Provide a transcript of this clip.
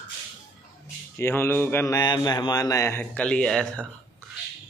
ये हम लोगों का नया मेहमान आया है, कल ही आया था।